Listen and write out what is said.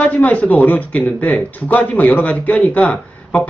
가지만 있어도 어려워 죽겠는데 두 가지 막 여러 가지 껴니까 막.